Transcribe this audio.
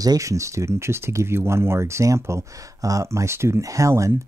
Student, just to give you one more example, my student Helen.